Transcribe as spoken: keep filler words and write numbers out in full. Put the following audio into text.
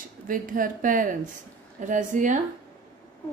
With her parents. Razia.